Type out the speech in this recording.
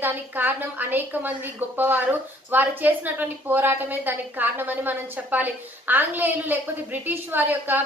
దానికి కారణం అనేక మంది గొప్పవారు, వారు చేసినటువంటి పోరాటమే దానికి కారణమని మనం చెప్పాలి. ఆంగ్లేయులు లేకపోతే బ్రిటిష్ వారి యొక్క